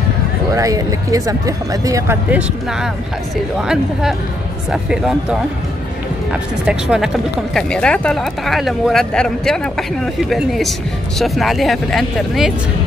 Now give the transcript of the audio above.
ورايا الكيازه نتاعهم هذيا قداش من عام حسيلو عندها، ça fait longtemps. باش نستكشفوا نقلب لكم الكاميرا. طلعت عالم ورا الدار نتاعنا وإحنا ما في بالناش، شفنا عليها في الإنترنت.